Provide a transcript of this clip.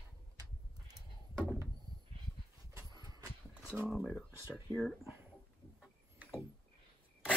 So maybe I'll just start here.